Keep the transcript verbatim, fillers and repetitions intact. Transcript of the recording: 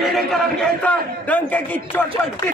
विलीनीकरण घ्यायचं, डंके की चोट.